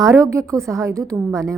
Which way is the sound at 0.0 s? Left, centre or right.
Centre.